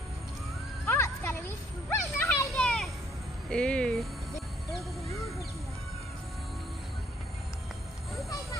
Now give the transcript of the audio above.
Oh, it's gonna be right behind us. Ew.